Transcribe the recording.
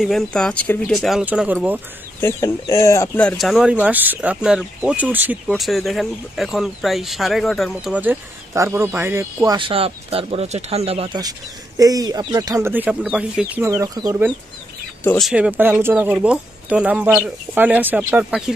দিবেন তা আজকের ভিডিওতে আলোচনা করব। দেখেন আপনার জানুয়ারি মাস, আপনার প্রচুর শীত পড়ছে। দেখেন এখন প্রায় 11:30টার মতো বাজে, তারপরও বাইরে কুয়াশা, তারপর হচ্ছে ঠান্ডা বাতাস। এই আপনার ঠান্ডা থেকে আপনার পাখিকে কিভাবে রক্ষা করবেন তো সে ব্যাপারে আলোচনা করব। তো নাম্বার 1-এ আছে আপনার পাখির